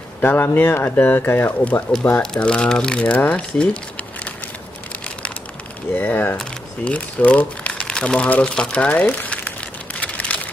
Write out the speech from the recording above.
Dalamnya ada kayak obat-obat dalam ya, see? Yeah, see? So kamu harus pakai.